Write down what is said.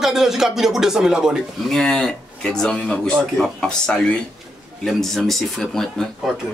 Gade k ap vini pou 200 000 abòne. M gen kèk zanmi m ap salye. Lè m di zanmi se frè pwent mwen.